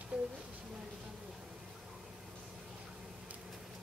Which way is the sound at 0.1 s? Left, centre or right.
Centre.